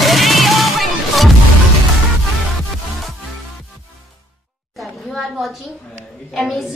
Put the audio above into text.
You are watching MEC.